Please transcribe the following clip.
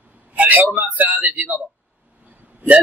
الحرمة فهذا في نظر، لأن.